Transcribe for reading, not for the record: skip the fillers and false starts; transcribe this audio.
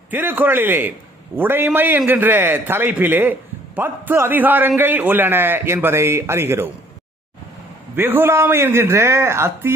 திருக்குறளிலே உடைமை என்கின்ற தலைப்பிலே 10 அதிகாரங்கள் உள்ளன என்பதை அறிகிறோம். வெகுளாமை என்கின்ற.